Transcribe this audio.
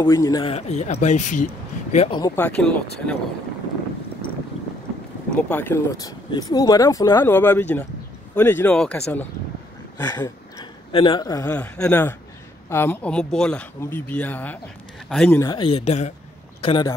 Wei nyinaa yɛ aban fie. Hwɛ ɔmo parking lot ɛna ɛwɔ hɔ no. Ɔmo parking lot. Oh, madamfo no ha na waba abɛgyina. Ɔna gyina hɔ ɔkasa no. Ɛna ɔmo bɔɔla, ɔmo biribiara. Aha nyinaa ɛyɛ dan Canada.